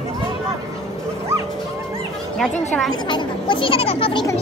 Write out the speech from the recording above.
你要进去吗？我去一下那个 public。